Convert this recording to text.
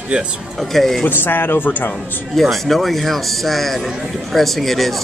Yes. Okay. With sad overtones. Yes, right. Knowing how sad and depressing it is.